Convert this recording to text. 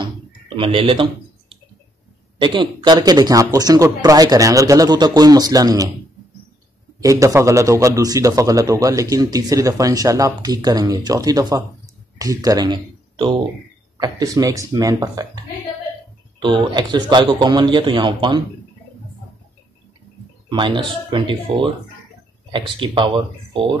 तो मैं ले लेता हूँ। देखें, करके देखें, आप क्वेश्चन को ट्राई करें, अगर गलत होता कोई मसला नहीं है, एक दफ़ा गलत होगा, दूसरी दफ़ा गलत होगा, लेकिन तीसरी दफ़ा इंशाल्लाह आप ठीक करेंगे, चौथी दफ़ा ठीक करेंगे। तो practice makes man perfect. तो एक्स स्क्वायर को कॉमन लिया तो यहाँ 1 माइनस 24 एक्स की पावर 4।